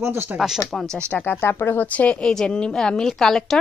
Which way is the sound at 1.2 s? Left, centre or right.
Left.